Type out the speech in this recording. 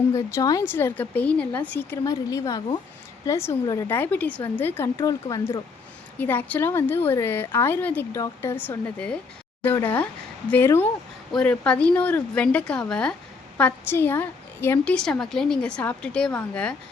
உங்கள் ஜாயின்ஸில் இருக்க பெயின் எல்லாம் சீக்கிரமாக ரிலீவ் ஆகும். ப்ளஸ் உங்களோட டயபெட்டிஸ் வந்து கண்ட்ரோலுக்கு வந்துடும். இது ஆக்சுவலாக வந்து ஒரு ஆயுர்வேதிக் டாக்டர் சொன்னது. அதோட வெறும் ஒரு 11 வெண்டைக்காவை பச்சையாக எம்டி ஸ்டமக்கில் நீங்கள் சாப்பிட்டுட்டே வாங்க.